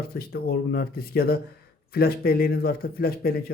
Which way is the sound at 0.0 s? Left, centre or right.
Left.